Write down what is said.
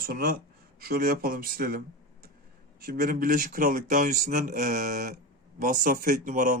Sonra şöyle yapalım, silelim. Şimdi benim Birleşik Krallık daha öncesinden WhatsApp fake numara.